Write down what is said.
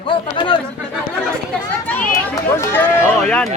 Oh, yan.